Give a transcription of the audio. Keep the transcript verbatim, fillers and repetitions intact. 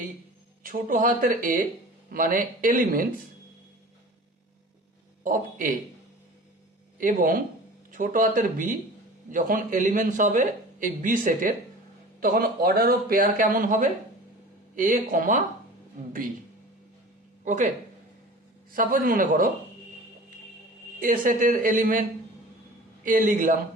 এই ছোট হাতের এ মানে এলিমেন্টস অফ এ এবং ছোট হাতের বি যখন এলিমেন্টস হবে এই বি সেটের, তখন order of pair কেমন হবে? A comma B. Okay, suppose মনে করো এ সেটের এলিমেন্ট এ লিখলাম।